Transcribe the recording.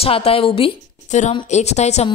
आता है वो भी। फिर हम 1/4 चम्मच।